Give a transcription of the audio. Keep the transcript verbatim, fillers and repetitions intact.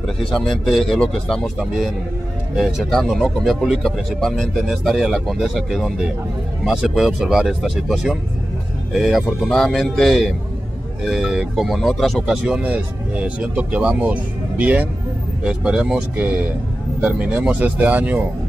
Precisamente es lo que estamos también eh, checando, ¿no? Con Vía Pública, principalmente en esta área de la Condesa, que es donde más se puede observar esta situación. Eh, afortunadamente, eh, como en otras ocasiones, eh, siento que vamos bien. Esperemos que terminemos este año.